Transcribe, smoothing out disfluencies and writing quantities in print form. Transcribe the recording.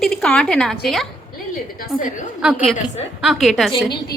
ఇది కాటన్ అక్కయ్య? లేదు, టసర్. Okay, tussar.